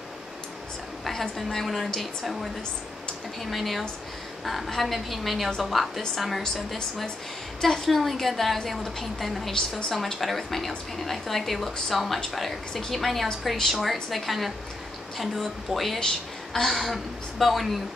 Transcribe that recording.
So my husband and I went on a date, so I wore this. I painted my nails. I haven't been painting my nails a lot this summer, so this was definitely good that I was able to paint them, and I just feel so much better with my nails painted. I feel like they look so much better because I keep my nails pretty short, so they kind of tend to look boyish. But when you